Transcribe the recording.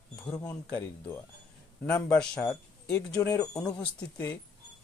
ভ্রমণকারীর দোয়া। নাম্বার 7, একজনের অনুপস্থিতিতে।